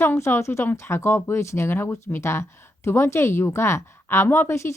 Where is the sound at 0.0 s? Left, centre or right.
Left.